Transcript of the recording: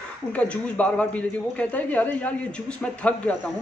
उनका जूस बार बार पी लेती है। वो कहता है कि अरे यार ये जूस मैं थक जाता हूँ।